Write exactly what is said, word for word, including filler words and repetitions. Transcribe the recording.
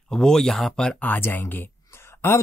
वो यहाँ पर आ जाएंगे। अब।